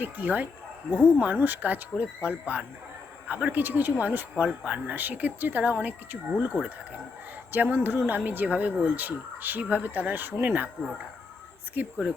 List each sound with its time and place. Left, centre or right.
0.0 s speech: right
7.5 s speech: right